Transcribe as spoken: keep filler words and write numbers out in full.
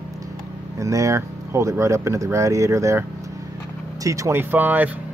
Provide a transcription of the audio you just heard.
In there, hold it right up into the radiator there. T twenty-five.